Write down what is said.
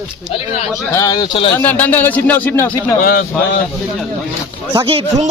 হ্যাঁ, চলে। টান টান টান, সিট নাও, সিট নাও, সিট নাও। সাকিব সুন্দর।